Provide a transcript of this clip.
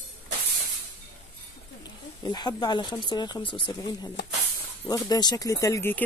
الحبة على 5 ريال 75 هللة، واخدة شكل تلجي كده.